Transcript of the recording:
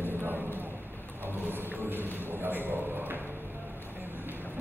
함으로써 또 동의할 수가 없다.